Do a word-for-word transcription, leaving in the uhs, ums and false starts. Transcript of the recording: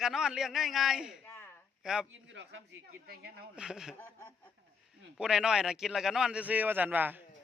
ก็นอนเลี้ยงง่ายๆครับ อิ่มอยู่ดอกซ้ำสิกินแต่เงี้ยเฮาน่ะ ผู้น้อยๆน่ะกินแล้วก็นอนซื่อๆว่าซั่นว่า